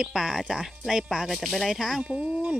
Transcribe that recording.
ปลาจ้ะ ไล่ปลาก็จะไปไล่ทางพู้น